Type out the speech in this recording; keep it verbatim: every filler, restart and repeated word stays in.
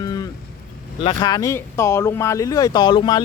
ราคานี้ต่อลงมาเรื่อยๆ ต่อลงมา